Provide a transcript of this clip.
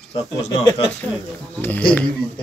Šta ko zna kad se.